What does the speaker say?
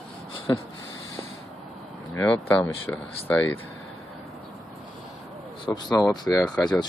И вот там еще стоит. Собственно, вот я хотел.